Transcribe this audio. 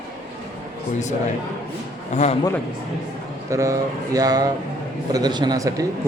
कोळी sir आहे. हां, बोला की. तर या प्रदर्शनासाठी.